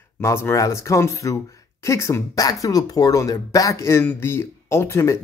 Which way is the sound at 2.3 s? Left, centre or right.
Left.